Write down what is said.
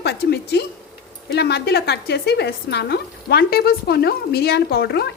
పచ్చిమిర్చి ఇలా మధ్యలో కట్ చేసి వేస్తున్నాను. 1 టేబుల్ స్పూను మిరియాల పౌడరు.